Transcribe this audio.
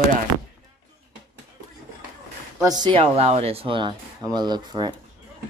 Hold on. Let's see how loud it is. Hold on. I'm gonna look for it.